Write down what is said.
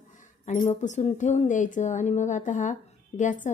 आणि मग पुसून ठेवून द्यायचं. आणि मग आता हा गॅसचा.